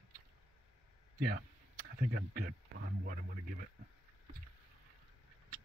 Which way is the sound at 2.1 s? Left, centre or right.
Right.